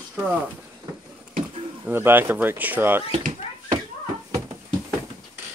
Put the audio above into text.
Truck. In the back of Rick's truck.